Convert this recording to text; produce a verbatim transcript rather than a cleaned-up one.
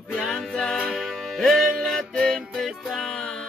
Confianza en la tempestad.